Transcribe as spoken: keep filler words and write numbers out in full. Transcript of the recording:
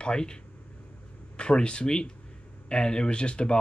Pike. Pretty sweet. And it was just about.